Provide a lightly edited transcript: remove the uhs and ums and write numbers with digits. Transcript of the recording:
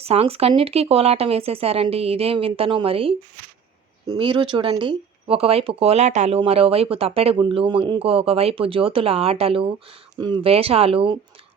Songs కన్నిటికీ కోలాటం వేసేసారండి. ఇదేం వింతనో మరి. మీరు చూడండి. ఒకవైపు కోలాటాలు, మరోవైపు తప్పెటగుండ్లు, ఇంకొక వైపు జ్యోతుల ఆటలు, వేషాలు.